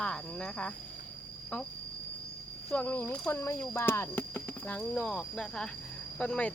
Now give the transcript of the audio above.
านนะคะ เอ้า ช่วงนี้มีคนมาอยู่บ้านหลังนอกนะคะ ต้นไม้